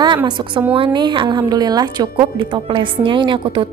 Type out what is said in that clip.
Masuk semua nih, alhamdulillah cukup di toplesnya. Ini aku tutup.